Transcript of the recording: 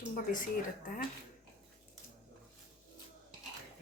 ತುಂಬ ಬಿಸಿ ಇರುತ್ತೆ.